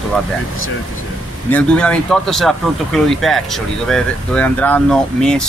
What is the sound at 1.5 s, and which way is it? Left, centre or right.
Speech, centre.